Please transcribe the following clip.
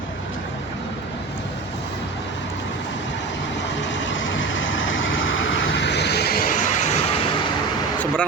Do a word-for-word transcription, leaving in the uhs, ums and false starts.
Seberang.